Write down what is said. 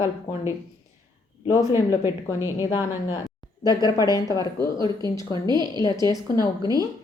కలుపుకోండి. లో ఫ్లేమ్లో పెట్టుకొని నిదానంగా దగ్గర పడేంత వరకు ఉడికించుకోండి. ఇలా చేసుకున్న ఉగ్గుని.